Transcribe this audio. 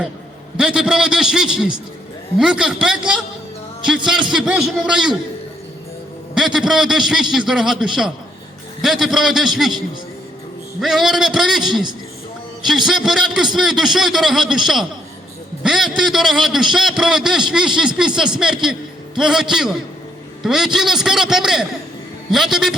Де ти проведеш вічність? В муках пекла чи в Царстві Божому в раю? Де ти проведеш вічність, дорога душа? Де ти проведеш вічність? Ми говоримо про вічність. Чи все в порядку з твоєю душою, дорога душа? Де ти, дорога душа, проведеш вічність після смерті твого тіла? Твоє тіло скоро помре. Я тобі